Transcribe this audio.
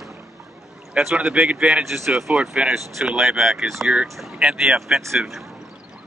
That's one of the big advantages to a forward finish to a layback is you're in the offensive.